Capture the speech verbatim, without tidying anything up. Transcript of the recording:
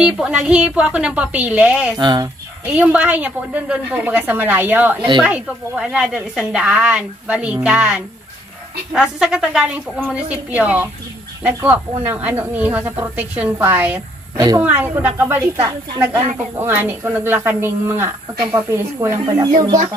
Po, naghingi po ako ng papiles. Ah. Eh, yung bahay niya po, doon doon po baga sa malayo. Nagbayad po po ako another isang daan, balikan. Tapos sa katagaling po ko munisipyo, nagkuha po ng ano niho sa protection fire. Ay po nga ni ko nakabalik ta, nag-ano po po nga ni ko naglakad ng mga utong papilis, kulang pala po ng mga.